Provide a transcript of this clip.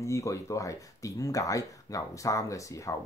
呢個亦都係點解牛三嘅時候。